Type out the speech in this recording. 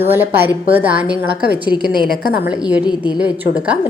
അതുപോലെ പരിപ്പ് ധാന്യങ്ങളൊക്കെ വെച്ചിരിക്കുന്നതിലൊക്കെ നമ്മൾ ഈ ഒരു രീതിയിൽ വെച്ച് കൊടുക്കാം.